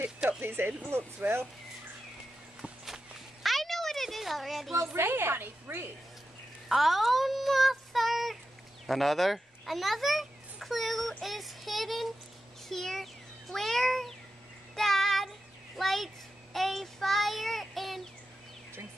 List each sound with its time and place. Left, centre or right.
0.4 s speech: right
3.4 s a sound: centre
4.9 s a woman's voice: right
6.7 s a child's voice: centre
14.8 s child singing: centre